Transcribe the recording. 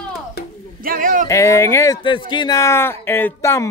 Ya veo. En esta esquina, el